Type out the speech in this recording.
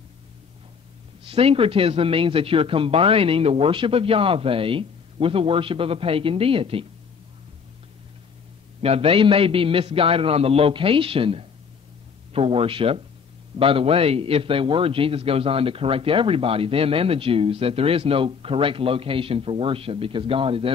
Syncretism means that you're combining the worship of Yahweh with the worship of a pagan deity. Now, they may be misguided on the location for worship. By the way, if they were, Jesus goes on to correct everybody, them and the Jews, that there is no correct location for worship because God is